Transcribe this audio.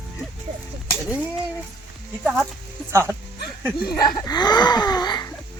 अरे, हिचा हात हात.